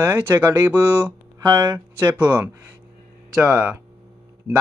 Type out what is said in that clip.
제가 리뷰할 제품, 자,